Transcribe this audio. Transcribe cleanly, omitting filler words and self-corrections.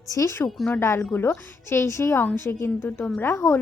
শুকনো ডালগুলো, সেই সেই অংশে কিন্তু তোমরা।